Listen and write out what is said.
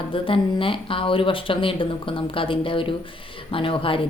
അത് തന്നെ ആ ഒരു വർഷം നീണ്ടു നിൽക്കും നമുക്കതിന്റെ ഒരു മനോഹാരിത.